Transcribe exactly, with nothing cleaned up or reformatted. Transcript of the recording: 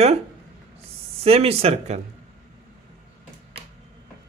Semi circle.